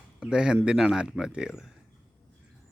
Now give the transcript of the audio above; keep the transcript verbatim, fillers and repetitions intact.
അദ്ദേഹം എന്തിനാണ് ആത്മഹത്യ ചെയ്തത്?